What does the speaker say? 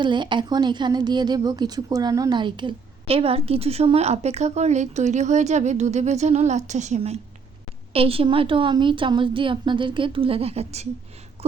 এখন এখানে দিয়ে দেব কিছু কোরানো নারিকেল। এবার কিছু সময় অপেক্ষা করলেই তৈরি হয়ে যাবে দুধে ভেজানো লাচ্ছা সেমাই। এই সেমাইটাও আমি চামচ দিয়ে আপনাদেরকে তুলে দেখাচ্ছি। খুব।